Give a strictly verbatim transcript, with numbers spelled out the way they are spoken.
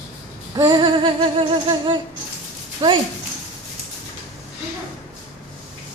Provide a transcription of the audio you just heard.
เฮ้ยเฮ้ยเฮ้ยเฮ้ยเฮ้ย